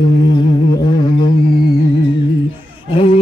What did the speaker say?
Ai.